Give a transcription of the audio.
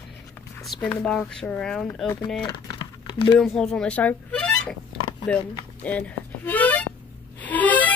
Spin the box around, open it, boom, holds on this side, boom, and.